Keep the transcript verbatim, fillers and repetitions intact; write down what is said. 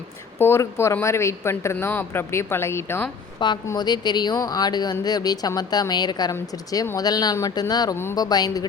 போருக்கு போகிற மாதிரி வெயிட் பண்ணிட்டு இருந்தோம். அப்புறம் அப்படியே பழகிட்டோம். பார்க்கும்போதே தெரியும் ஆடு வந்து அப்படியே சமத்தாக மேயறக்க ஆரம்பிச்சிருச்சு. முதல் நாள் மட்டும்தான் ரொம்ப பயந்துக்கிட்டு.